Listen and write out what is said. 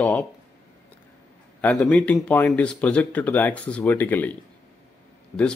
Top, and the meeting point is projected to the axis vertically. This